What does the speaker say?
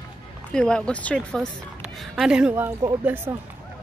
We walk go straight first, and then we walk go up there so.